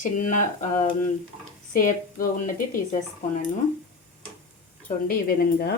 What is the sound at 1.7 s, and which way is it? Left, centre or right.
Speech, left.